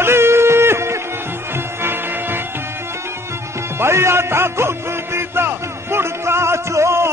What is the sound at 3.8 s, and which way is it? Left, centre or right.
Music, right.